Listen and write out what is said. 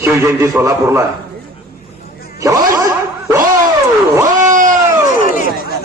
शिवजयंती सोलापूरला. शाबास! हो, हो.